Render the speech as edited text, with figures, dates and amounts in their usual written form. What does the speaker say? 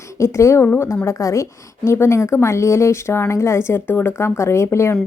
ഇത്രയേ ഉള്ളൂ നമ്മുടെ കറി. ഇനിയിപ്പോൾ നിങ്ങൾക്ക് മല്ലിയില ഇഷ്ടമാണെങ്കിൽ അത് ചേർത്ത് കൊടുക്കാം. കറിവേപ്പിലയുണ്ട്.